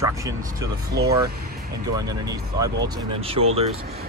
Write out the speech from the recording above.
Instructions to the floor and going underneath eye bolts, and then shoulders.